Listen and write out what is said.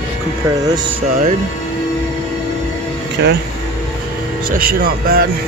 Compare this side. Okay. It's actually not bad.